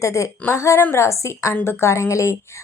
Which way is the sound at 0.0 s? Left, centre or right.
Left.